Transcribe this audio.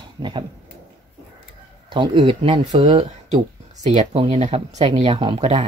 นะครับ ท้องอืดแน่นเฟ้อจุกเสียดพวกนี้นะครับแทรกในยาหอมก็ได้